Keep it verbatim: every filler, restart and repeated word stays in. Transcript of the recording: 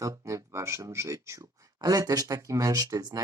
istotny w waszym życiu, ale też taki mężczyzna.